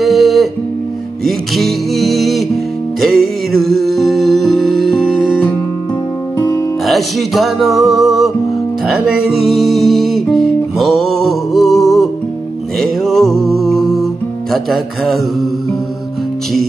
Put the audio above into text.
生きている。明日のためにもう寝よう。戦う。